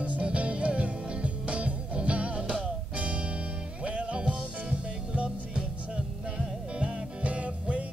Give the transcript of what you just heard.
With you, my love. Well, I want to make love to you tonight. I can't wait.